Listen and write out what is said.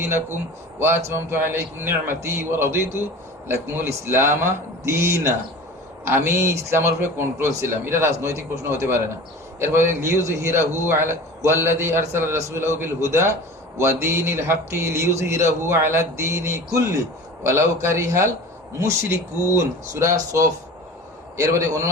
দীনাকুম ওয়া আতমামতু আলাইকুম নি'মাতি ওয়া রাদিতু লাকুমুল ইসলামা দীনা। আমি ইসলামের উপরে কন্ট্রোল ছিলাম, এটা রাজনৈতিক প্রশ্ন হতে পারে না। এরপরে লিইউযহিরাহু আলা ওয়াল্লাযী আরসালা রাসূলাহু বিল হুদা ওয়া দীনিল হাক্কি লিইউযহিরাহু আলা দ্বীনি কুল্লি ওয়ালাউ কারিহাল মুশরিকুন, সূরা সফ। এরপরে।